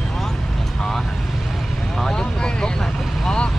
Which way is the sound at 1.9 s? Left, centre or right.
Centre.